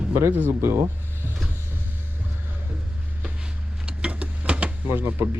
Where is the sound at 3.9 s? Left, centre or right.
Right.